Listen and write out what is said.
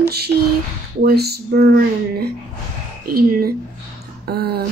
She was born in.